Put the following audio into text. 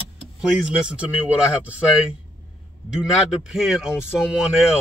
Please listen to me what I have to say. Do not depend on someone else.